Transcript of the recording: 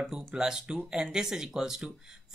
2 plus 2, and this is equals to